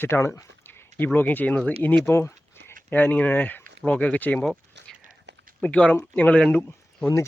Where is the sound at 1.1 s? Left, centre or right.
Left.